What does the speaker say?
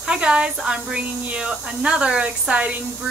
Hi guys, I'm bringing you another exciting